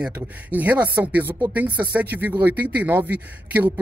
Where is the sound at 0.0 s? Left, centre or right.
Right.